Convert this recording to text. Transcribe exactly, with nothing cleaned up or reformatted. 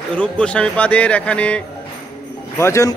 রূপ গোস্বামী পাদের এখানে ভজন।